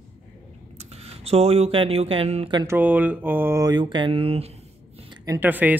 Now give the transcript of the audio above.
So you can control or you can interface.